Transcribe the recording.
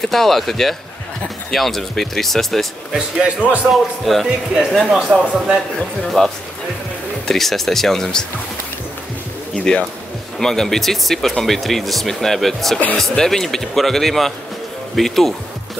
Tālāk tad, ja? Jaunzems bija 36. Ja es nosaucu, tad tik, ja es nenosaucu, tad netik. Labs. 36. Jaunzems. Ideāli. Man gan bija cits cipars, man bija 30, nē, bet 79, bet jebkurā gadījumā bija tuvu.